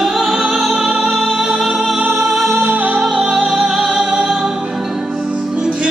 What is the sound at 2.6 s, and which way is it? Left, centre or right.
Music, right.